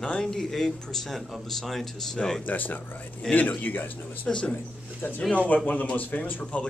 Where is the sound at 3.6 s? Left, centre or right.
Left.